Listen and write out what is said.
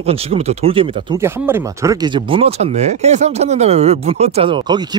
지금부터 돌게입니다. 돌게 한 마리만. 저렇게 이제 문어 찾네. 해삼 찾는다면 왜 문어 찾아? 거기.